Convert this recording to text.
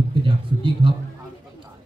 เป็นอย่างสูงยิ่งครับ